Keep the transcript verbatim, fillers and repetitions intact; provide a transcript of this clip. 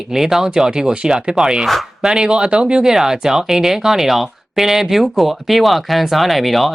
လေးသောင်းကျော်အထိကိုရှိတာဖြစ်ပါတယ်။မှန်တွေကိုအသုံးပြုခဲ့တာကြောင့်အိမ်ထဲကနေတော့ပင်လယ် view ကိုအပြည့်အဝခံစားနိုင်ပြီးတော့။